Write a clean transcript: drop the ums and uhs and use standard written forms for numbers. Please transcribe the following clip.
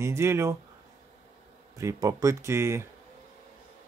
Неделю при попытке.